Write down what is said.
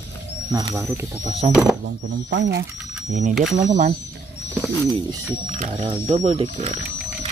Nah, baru kita pasang gerbong penumpangnya. Ini dia teman-teman. Wih, Barel double decker.